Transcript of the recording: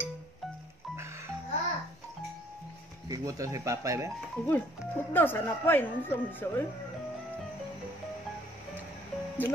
Kigutan si Papay ba? Uy, daw sana pa inunsa mo siya eh.